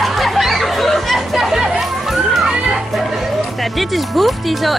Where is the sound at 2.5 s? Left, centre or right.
Centre.